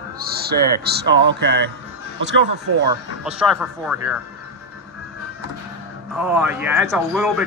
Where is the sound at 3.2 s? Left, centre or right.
Centre.